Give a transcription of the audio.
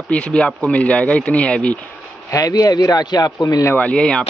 Piece भी आपको मिल जाएगा। इतनी heavy heavy heavy राखी आपको मिलने वाली है यहाँ।